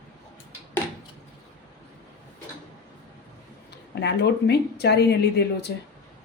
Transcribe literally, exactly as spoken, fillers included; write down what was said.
અને આ લોટ મેં ચારીને લીધેલો છે.